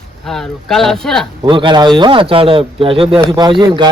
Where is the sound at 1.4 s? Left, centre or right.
Centre.